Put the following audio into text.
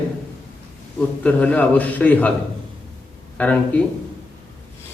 উত্তর হলে অবশ্যই হবে। কারণ কি?